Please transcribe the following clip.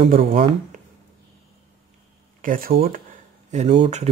Number 1, cathode, anode.